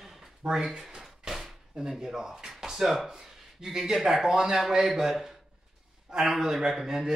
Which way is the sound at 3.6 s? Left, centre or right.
Centre.